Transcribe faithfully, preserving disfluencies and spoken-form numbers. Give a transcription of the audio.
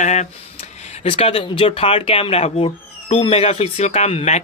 है। इसका जो थर्ड कैमरा है वो टू मेगापिक्सल का।